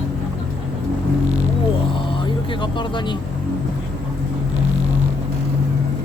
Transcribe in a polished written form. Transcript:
우와, 이렇게 가파르다니.